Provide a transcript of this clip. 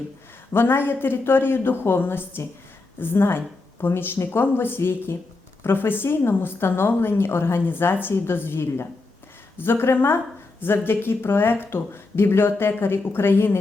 Вона є територією духовності, знань, помічником в освіті, професійному становленні організації дозвілля. Зокрема, завдяки проекту «Бібліотекарі України.